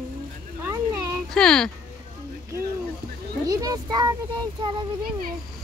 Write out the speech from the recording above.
Anne. Ha. Güneş abi de çalabilir miyiz?